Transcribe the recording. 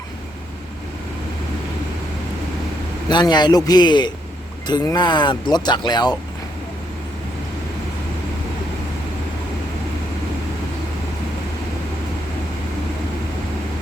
นั่นไงลูกพี่ถึงหน้ารถจักรแล้ว